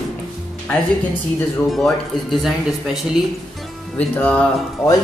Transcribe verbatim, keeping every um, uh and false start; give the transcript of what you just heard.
As you can see, this robot is designed especially with uh, all